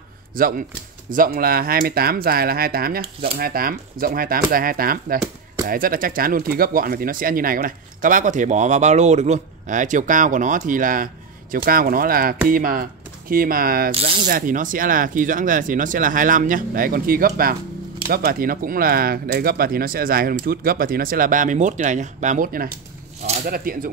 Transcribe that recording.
Rộng là 28, dài là 28 nhá. Rộng 28, rộng 28, dài 28. Đây. Đấy, rất là chắc chắn luôn, khi gấp gọn mà thì nó sẽ như này các bác này. Các bác có thể bỏ vào ba lô được luôn. Đấy, chiều cao của nó là khi mà giãn ra thì nó sẽ là 25 nhá. Đấy, còn khi gấp vào thì nó cũng là đây, gấp vào thì nó sẽ dài hơn một chút, gấp vào thì nó sẽ là 31 như này nhá, 31 như này. Đó, rất là tiện dụng.